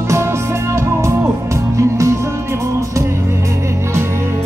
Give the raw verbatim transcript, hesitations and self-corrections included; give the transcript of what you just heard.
Mon cerveau qu'ils disent dérangé.